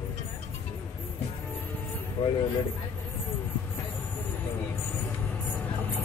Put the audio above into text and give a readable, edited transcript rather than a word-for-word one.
ಒಳ್ಳೆ ನಡಿ.